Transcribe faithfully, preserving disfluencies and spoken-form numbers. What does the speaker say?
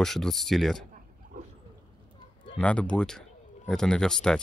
Больше двадцати лет. Надо будет это наверстать.